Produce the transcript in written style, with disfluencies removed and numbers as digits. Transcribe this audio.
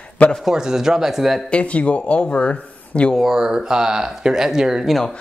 But of course, there's a drawback to that. If you go over your